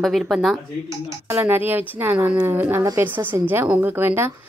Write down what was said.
விருப்பம்தான். மசாலா நிறைய வச்சு நான் நல்லா பெருசாக செஞ்சேன். உங்களுக்கு வேண்டாம்.